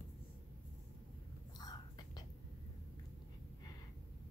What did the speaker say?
Locked.